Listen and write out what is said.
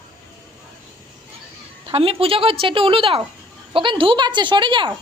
ঠাম্মি পুজো করছে, একটু উলু দাও। ওখানে ধূপ আছে, সরে যাও।